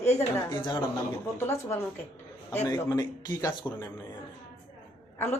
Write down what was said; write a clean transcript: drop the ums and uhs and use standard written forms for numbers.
এই জায়গাটা। এই জায়গাটার নাম কি? বটতলা super market. আপনি মানে কি কাজ করেন এমনি এখানে? আমরা।